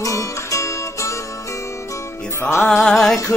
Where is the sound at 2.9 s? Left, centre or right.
Centre.